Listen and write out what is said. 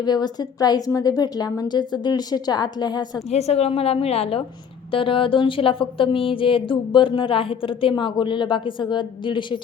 व्यवस्थित प्राईजमध्ये भेटल्या, म्हणजेच 150च्या आतल्या हे सगळं मला मिळालं. तर 200ला फक्त मी जे धूप बर्नर आहे तर ते मागवलेलं, बाकी सगळं 150.